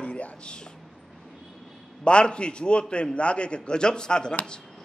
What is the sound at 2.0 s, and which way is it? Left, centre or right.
A man's voice, left.